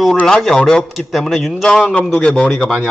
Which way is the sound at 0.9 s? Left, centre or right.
Centre.